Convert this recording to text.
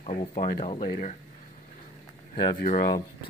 I will find out later. Have your